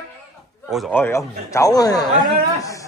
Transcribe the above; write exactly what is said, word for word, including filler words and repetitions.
Ôi giời ơi, ông cháu ơi.